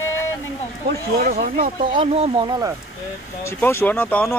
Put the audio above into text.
Paub Suav rau qhov noj tau ob hnub ob hmo no lawm. Tsis paub Suav noj tau ob hnub.